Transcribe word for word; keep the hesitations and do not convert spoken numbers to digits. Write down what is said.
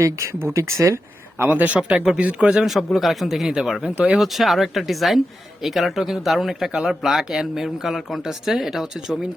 বুটিক্সের। আমাদের শপটা একবার ভিজিট করে যাবেন, সবগুলো কালেকশন দেখে নিতে পারবেন। তো এ হচ্ছে আরো একটা ডিজাইন। এই কালারটাও কিন্তু দারুণ একটা colour, black and maroon colour কন্ট্রাস্টে। এটা হচ্ছে জমিন।